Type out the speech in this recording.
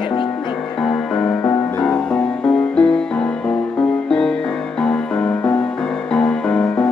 Beatmaker.